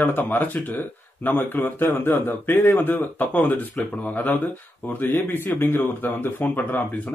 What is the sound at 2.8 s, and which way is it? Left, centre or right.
A man's voice, left.